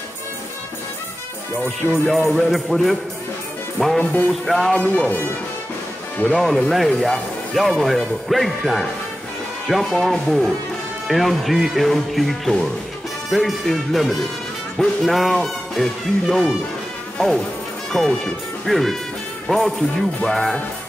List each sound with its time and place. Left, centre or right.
1.8 s speech: centre
4.0 s music: left
4.7 s speech: centre
6.3 s speech: centre
17.9 s speech: centre